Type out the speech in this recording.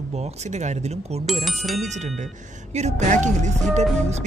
ബോക്സിന്റെ കാര്യത്തിലും കൊണ്ടുവരാൻ ശ്രമിച്ചിട്ടുണ്ട്. ഈ ഒരു പാക്കിങ്ങിൽ C type USB.